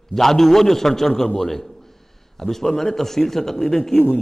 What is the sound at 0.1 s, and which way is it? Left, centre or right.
A man's voice, centre.